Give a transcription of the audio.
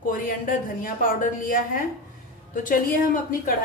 Coriander धनिया powder लिया है। तो चलिए हम अपनी कढ़ाई।